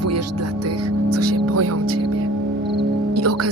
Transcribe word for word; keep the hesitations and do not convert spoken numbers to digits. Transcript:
Dla tych, co się boją ciebie i okazujesz.